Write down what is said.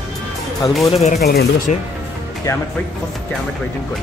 അതുപോലെ വേറെ കളറുണ്ട്, പക്ഷേ Kamet white, first Kamet white in Kollam.